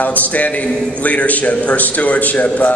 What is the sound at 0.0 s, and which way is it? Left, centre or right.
A man's voice, left.